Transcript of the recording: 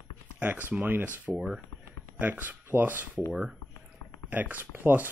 x minus 4, x plus 4, x plus